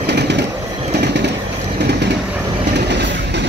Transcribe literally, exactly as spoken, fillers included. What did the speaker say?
(no speech)